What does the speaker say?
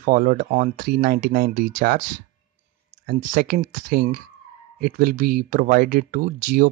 Followed on 399 recharge. And second thing, it will be provided to Jio.